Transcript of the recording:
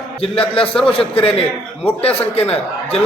जिल्ह्यातल्या सर्व शेतकऱ्यांनी मोठ्या संख्येनं जिल्हा.